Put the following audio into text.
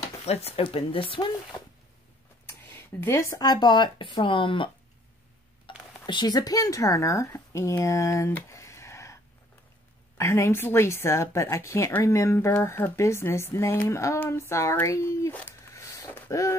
Let's open this one. This I bought from, she's a pen turner, and her name's Lisa, but I can't remember her business name. Oh, I'm sorry.